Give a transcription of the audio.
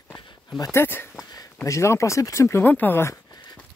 Ma tête, ben, je l'ai remplacée tout simplement par